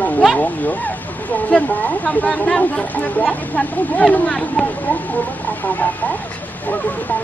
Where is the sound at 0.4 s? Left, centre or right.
Left.